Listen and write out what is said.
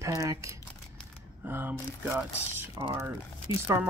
Pack. We've got our V-Star.